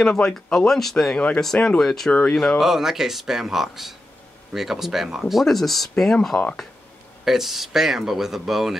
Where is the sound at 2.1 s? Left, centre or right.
Left.